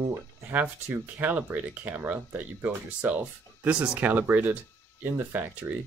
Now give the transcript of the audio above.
You have to calibrate a camera that you build yourself. This is calibrated in the factory.